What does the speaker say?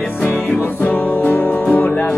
Si vos sola.